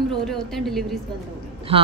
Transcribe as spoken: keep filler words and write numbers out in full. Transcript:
रो रहे होते हैं, डिलीवरीज बंद हो गई। हाँ।